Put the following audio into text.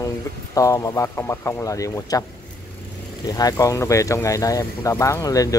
Victor mà 3030 là điện 100. Thì hai con nó về trong ngày nay em cũng đã bán lên đường.